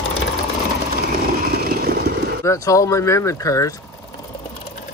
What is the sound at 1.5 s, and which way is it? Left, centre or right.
Vehicle, right.